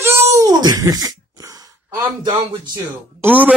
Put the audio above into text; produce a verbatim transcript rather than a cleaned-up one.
You! I'm done with you. Uber.